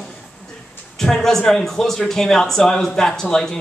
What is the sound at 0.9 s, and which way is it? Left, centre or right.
Speech, centre.